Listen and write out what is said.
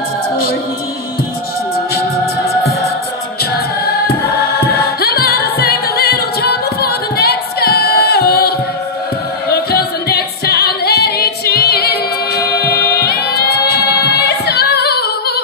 Or he cheats. I might have saved a little trouble for the next girl, because the next time that he cheats, oh.